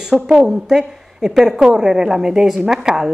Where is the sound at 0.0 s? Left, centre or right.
Centre.